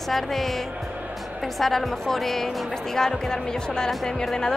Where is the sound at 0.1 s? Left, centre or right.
Centre.